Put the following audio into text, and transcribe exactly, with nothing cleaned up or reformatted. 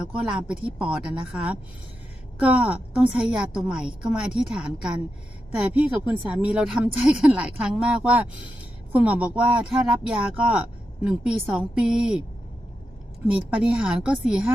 แล้วก็ลามไปที่ปอดอะนะคะ ก็ต้องใช้ยาตัวใหม่ก็มาอธิษฐานกัน แต่พี่กับคุณสามีเราทำใจกันหลายครั้งมากว่า คุณหมอบอกว่าถ้ารับยาก็หนึ่งปีสองปี มีปาฏิหาริย์ก็สี่ห้า